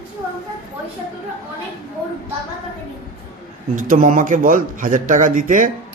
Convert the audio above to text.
আমরা পয়সা তোরা অনেক বড় বাবা তোকে দিচ্ছে। তো মামাকে বল 1000 টাকা দিতে।